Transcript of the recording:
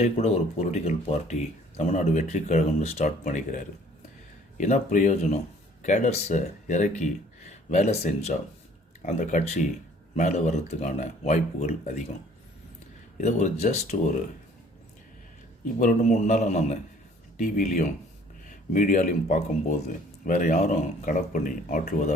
கூட ஒரு political party Tamil Nadu வெற்றி கழகம்னு ஸ்டார்ட் பண்ணிக்கிறாரு. என்ன பிரயோஜனம்? கேடர்ஸை இறக்கி வேலை செஞ்சால் அந்த கட்சி மேலே வர்றதுக்கான வாய்ப்புகள் அதிகம். இதை ஒரு ஜஸ்ட் ஒரு இப்போ 2-3 நாளாக நான் டிவிலையும் மீடியாலையும் பார்க்கும்போது வேறு யாரும் கடப்பணி ஆற்றுவதாக.